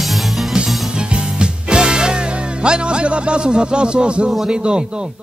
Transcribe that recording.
Ay, nomás que da aplausos, aplausos, es bonito.